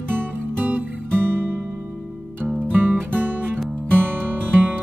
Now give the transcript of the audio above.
(no speech)